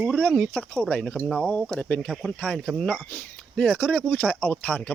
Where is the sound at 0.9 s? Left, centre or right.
Centre.